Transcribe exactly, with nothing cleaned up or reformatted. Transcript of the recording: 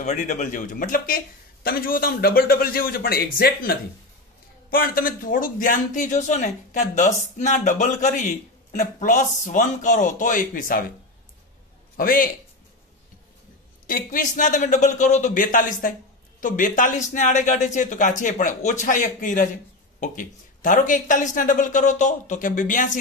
વળી ડબલ જેવું છે. મતલબ કે તમે જુઓ તો આમ ડબલ ડબલ જેવું છે, પણ એક્ઝેક્ટ નથી. પણ તમે થોડુંક ધ્યાનથી જોશો ને કે આ દસ ના ડબલ કરી અને પ્લસ વન કરો તો એકવીસ આવે. હવે એકવીસ ના તમે ડબલ કરો તો બેતાલીસ થાય. તો બેતાલીસ ને આડે ગાડે છે તો કે આ છે, પણ ઓછા એક કર્યા છે. ઓકે, ધારો કે એકતાલીસ ના ડબલ કરો તો તો કે બ્યાસી.